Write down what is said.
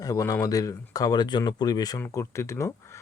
এবং আমাদের খাবারের জন্য পরিবেশন করতে দিল।